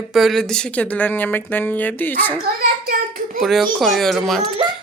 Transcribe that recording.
Hep böyle dişi kedilerin yemeklerini yediği için Arkadaşlar köpek buraya koyuyorum artık.